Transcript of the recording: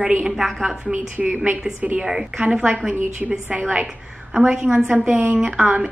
Ready and back up for me to make this video. Kind of like when YouTubers say like, I'm working on something,